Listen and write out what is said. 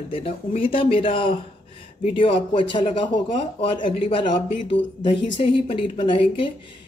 देना। उम्मीद है मेरा वीडियो आपको अच्छा लगा होगा और अगली बार आप भी दही से ही पनीर बनाएंगे।